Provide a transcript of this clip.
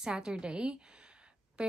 Saturday.